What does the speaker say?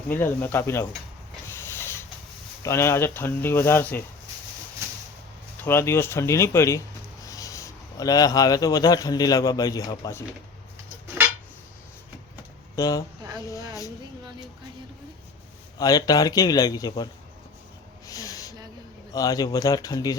મિલે મેં કાપી નાખું. તો અને આજે ઠંડી વધારશે, થોડા દિવસ ઠંડી નહીં પડી એટલે હવે તો વધારે ઠંડી લાગવા બાજી. હા, પાછી તો આજે ટાઢ કેવી લાગી છે, પણ આજે વધારે ઠંડી.